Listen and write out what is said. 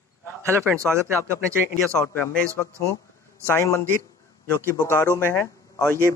Hello friends, स्वागत है आपके अपने channel India south पे। मैं इस वक्त हूँ साईं मंदिर जो कि बोकारो में है और ये।